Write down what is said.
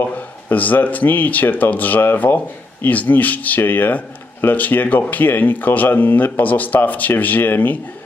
Zetnijcie to drzewo i zniszczcie je, lecz jego pień korzenny pozostawcie w ziemi,